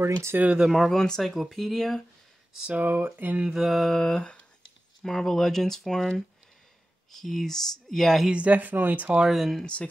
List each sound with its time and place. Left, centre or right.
0.0 s speech: right
0.6 s speech: centre
0.8 s speech: centre
2.8 s speech: right
3.5 s speech: centre
7.1 s speech: centre
8.3 s speech: right
9.3 s speech: centre